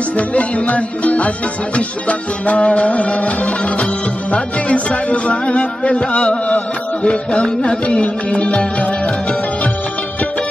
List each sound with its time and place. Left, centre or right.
0.3 s music: left
7.0 s music: left